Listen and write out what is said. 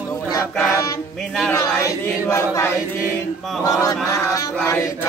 Mengucapkan minal aidin wal faizin, mohon maaf lahir.